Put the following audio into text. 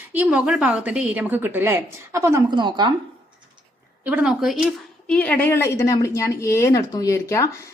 ഈ മുകൾ ഭാഗത്തിന്റെ ഏരിയ നമുക്ക് കിട്ടും അല്ലേ? അപ്പോൾ നമുക്ക് നോക്കാം. ഇവിടെ നോക്ക്, ഈ ഇടയിലുള്ള ഇതിനെ നമ്മൾ ഞാൻ എ എന്നെടുത്തു വിചാരിക്കുക.